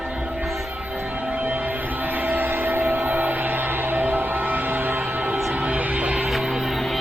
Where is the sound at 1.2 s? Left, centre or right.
Right.